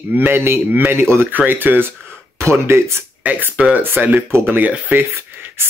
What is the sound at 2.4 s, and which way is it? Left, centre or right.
Speech, right.